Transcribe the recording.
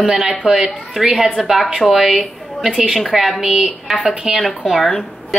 And then I put 3 heads of bok choy, imitation crab meat, half a can of corn.